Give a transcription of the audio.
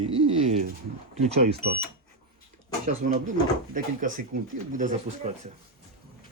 І включаю старт. Зараз вона думає декілька секунд і буде запускатися.